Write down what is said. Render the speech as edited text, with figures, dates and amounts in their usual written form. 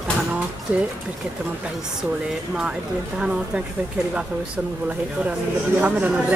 Notte perché è tramontato il sole, ma è diventata notte anche perché è arrivata questa nuvola che ora nella videocamera non